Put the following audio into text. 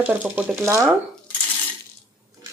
பருப்பு போட்டுக்கலாம்.